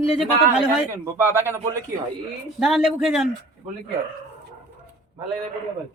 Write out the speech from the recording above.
কিনলে যে কত ভালো হয়। বাবা কেন বললে কি হয়? ইস, দাঁড়ান, লেবু খেয়ে যান। বললে কি হয়? ভালো লাগে বললে।